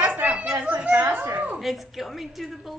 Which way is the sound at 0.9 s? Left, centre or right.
Right.